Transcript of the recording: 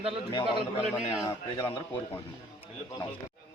మేము వలందరపల్లిలోని ప్రజలందరూ కోరుకుంటున్నాం. నమస్కారం.